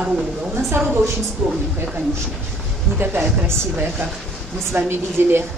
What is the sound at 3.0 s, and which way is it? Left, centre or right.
Speech, right.